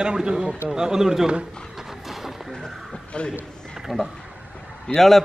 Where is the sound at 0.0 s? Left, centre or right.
Centre.